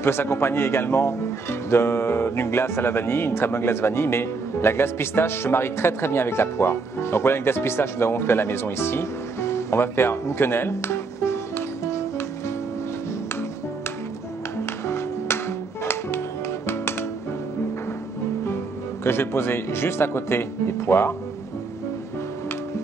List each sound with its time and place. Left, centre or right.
0.0 s speech: left
14.9 s music: left
19.0 s speech: left